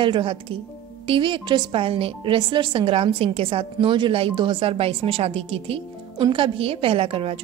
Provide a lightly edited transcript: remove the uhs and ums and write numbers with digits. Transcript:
पायल Rohatgi. TV actress पायल ने wrestler संग्राम सिंह के साथ 9 जुलाई 2022 में शादी की थी। उनका भी ये पहला करवा चौथ।